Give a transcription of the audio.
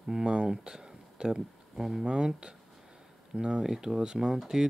Mount. Tap on mount. Now it was mounted.